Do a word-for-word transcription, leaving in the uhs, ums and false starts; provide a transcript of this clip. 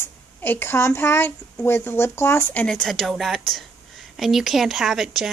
A compact with lip gloss, and it's a donut. And you can't have it, Jen.